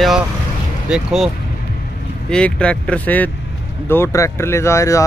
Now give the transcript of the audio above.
देखो एक ट्रैक्टर से दो ट्रैक्टर ले जा।